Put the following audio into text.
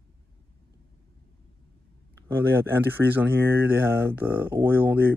Oh, they have antifreeze on here. They have the oil. They